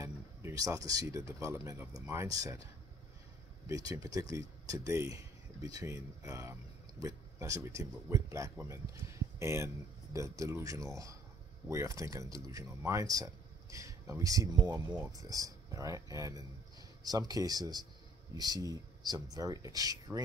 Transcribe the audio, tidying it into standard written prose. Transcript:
And you start to see the development of the mindset between, particularly today, between with, not say with team, but with black women and the delusional way of thinking and delusional mindset. And we see more and more of this, all right? And in some cases, you see some very extreme.